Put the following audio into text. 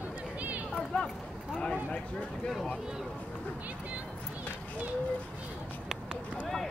All right, make sure it's a good one.